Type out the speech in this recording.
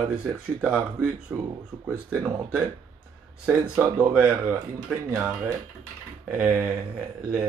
Ad esercitarvi su queste note senza dover impegnare le